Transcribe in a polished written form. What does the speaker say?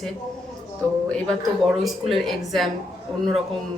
তো এবার তো বড় স্কুলের এক্সাম অন্যরকম।